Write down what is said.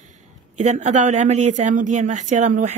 إذا أضع العملية عموديا مع احترام الوحدات.